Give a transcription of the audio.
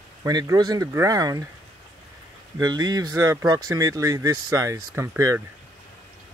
When it grows in the ground, the leaves are approximately this size compared.